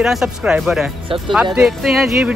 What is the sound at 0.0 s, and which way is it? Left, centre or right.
Speech, centre.